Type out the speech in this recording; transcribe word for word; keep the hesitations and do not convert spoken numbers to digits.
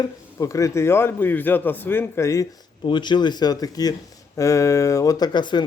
Покритий альбою, взята свинка, і получилися такі, е, от така свинка.